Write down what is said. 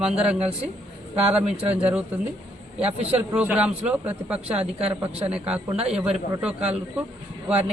అందరం కలిసి ప్రారంభించడం జరుగుతుంది. ఈ అఫీషియల్ ప్రోగ్రామ్స్లో ప్రతిపక్ష, అధికార పక్షానే కాకుండా ఎవరి ప్రోటోకాల్కు వారిని.